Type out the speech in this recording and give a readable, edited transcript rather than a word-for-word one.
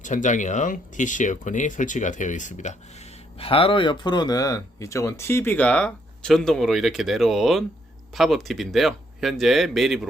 천장형 DC 에어컨이 설치가 되어 있습니다. 바로 옆으로는 이쪽은 TV가 전동으로 이렇게 내려온 팝업 TV인데요. 현재 매립으로.